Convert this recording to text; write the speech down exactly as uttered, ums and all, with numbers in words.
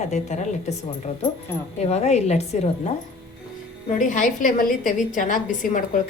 ಅದೇ ಥರ ಲಟ್ಟಿಸ್ಕೊಂಡಿರೋದು. ಇವಾಗ ಇಲ್ಲಿ ಲಟ್ಸಿರೋದನ್ನ ನೋಡಿ, ಹೈ ಫ್ಲೇಮಲ್ಲಿ ತವಿ ಚೆನ್ನಾಗಿ ಬಿಸಿ ಮಾಡ್ಕೊಳ್.